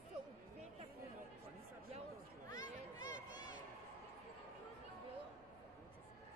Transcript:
Se u petak umor. Pa nisam Ja bilo?